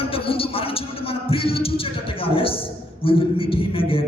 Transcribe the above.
అంటే ముందు మరణించినటువంటి మన ప్రియులను చూచేటట్టుగా. Yes, we will meet him again.